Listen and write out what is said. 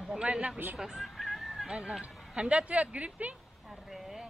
من نکنه پس. من نه. حمیده، تو یاد گرفتی؟ آره.